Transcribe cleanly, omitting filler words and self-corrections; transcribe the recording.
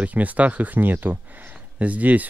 Местах их нету. Здесь.